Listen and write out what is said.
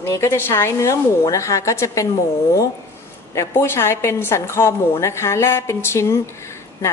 นี้ก็จะใช้เนื้อหมูนะคะ ก็จะเป็นหมู เดี๋ยวปู้ใช้เป็นสันคอหมูนะคะ แล่เป็นชิ้น